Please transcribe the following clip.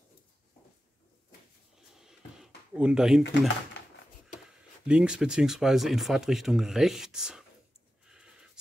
Und da hinten links beziehungsweise in Fahrtrichtung rechts.